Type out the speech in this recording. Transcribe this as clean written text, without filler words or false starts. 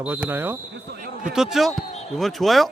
잡아주나요? 붙었죠? 이번 좋아요.